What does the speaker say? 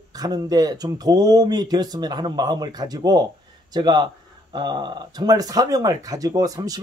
하는데 좀 도움이 되었으면 하는 마음을 가지고 제가 정말 사명을 가지고 30.